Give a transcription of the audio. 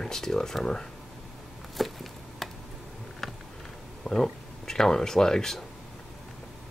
And steal it from her. Well, she got one of its legs.